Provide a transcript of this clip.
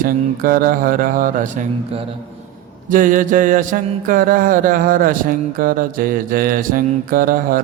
Shankara Hara Hara Shankara, Jaya Jaya Shankara Hara Hara Shankara, Jaya Jaya Shankara Hara.